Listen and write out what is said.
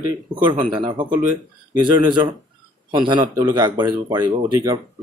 সুখৰ সন্ধান আৰু সকলোৱে নিজৰ নিজৰ সন্ধানত তেওঁলোকে আগবাঢ়ি যাব পাৰিব, অধিকাৰ।